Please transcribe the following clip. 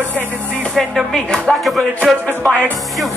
Tendencies tend to me, lack of better judgment's my excuse.